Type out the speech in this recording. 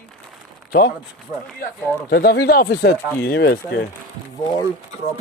Co? Ale for Te Dawida setki niebieskie. Wol.